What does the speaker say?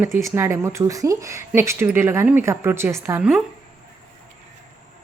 తీసినాడేమో చూసి నెక్స్ట్ వీడియోలో కానీ మీకు అప్లోడ్ చేస్తాను.